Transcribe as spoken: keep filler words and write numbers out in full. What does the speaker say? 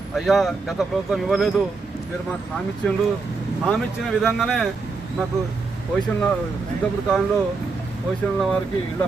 అయ్యా, గత ప్రభుత్వం ఇవ్వలేదు, మీరు మాకు హామీ ఇచ్చిండ్రు. హామీ ఇచ్చిన విధంగానే మాకు పొజిషన్ల సిద్ధపూర్ కాలంలో పొజిషన్ల వారికి ఇళ్ళ.